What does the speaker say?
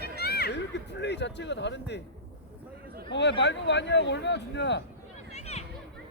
왜 이렇게 플레이 자체가 다른데? 왜 말도 많이 하고 얼마나 좋냐.